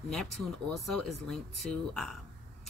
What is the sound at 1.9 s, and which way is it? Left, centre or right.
Speech, centre.